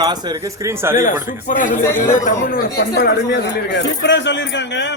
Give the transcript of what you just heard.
ஆசை இருக்கு. ஸ்கிரீன்ஸ் அதிகப்படுத்துங்க. சூப்பரா சொல்லியிருக்காரு. தமிழோட பண்பாடு அருமையா சொல்லியிருக்காரு. சூப்பரா சொல்லியிருக்காங்க.